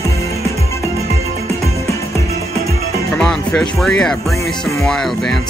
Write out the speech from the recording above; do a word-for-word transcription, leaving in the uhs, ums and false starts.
Come on, fish, where you at? Bring me some wild dance.